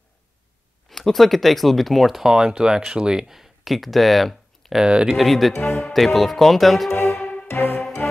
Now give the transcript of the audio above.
Looks like it takes a little bit more time to actually read the table of content.